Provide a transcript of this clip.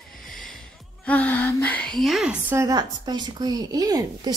Yeah, so that's basically it.